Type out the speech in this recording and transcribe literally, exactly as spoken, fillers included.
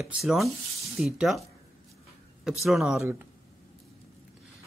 Epsilon theta epsilon R കിട്ടും.